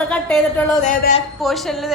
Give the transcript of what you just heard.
Cut ചെയ്തിട്ടുള്ളൂ. Back പോർഷനിൽ.